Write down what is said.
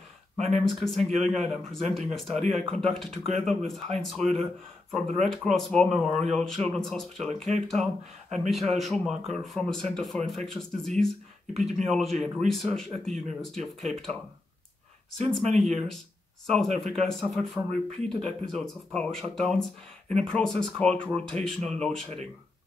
My name is Christian Gehringer and I'm presenting a study I conducted together with Heinz Röde from the Red Cross War Memorial Children's Hospital in Cape Town and Michael Schomaker from the Center for Infectious Disease, Epidemiology and Research at the University of Cape Town. Since many years, South Africa has suffered from repeated episodes of power shutdowns in a process called rotational load shedding.